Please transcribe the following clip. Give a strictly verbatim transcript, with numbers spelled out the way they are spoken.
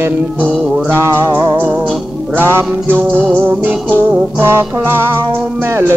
นคู่เรา รำอยู่มีคู่คอเคล้าแม่